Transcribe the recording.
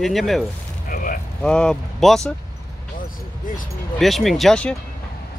Немеби? Баасы? 5000. 5000, жашы?